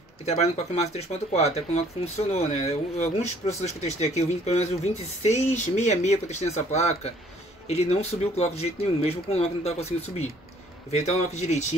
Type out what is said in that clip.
E trabalha no clock máximo 3.4, até que o clock funcionou, né? Alguns processadores que eu testei aqui, pelo menos o 2666 que eu testei nessa placa, ele não subiu o clock de jeito nenhum, mesmo com o clock não estava conseguindo subir. Eu fiz até o clock direitinho.